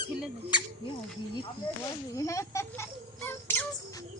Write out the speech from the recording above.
ফেলে দে। কি করবে?